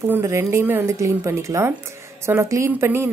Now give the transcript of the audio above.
பூண்டு ரெண்டையுமே வந்து க்ளீன் பண்ணிக்கலாம். ஸோ நான் க்ளீன் பண்ணி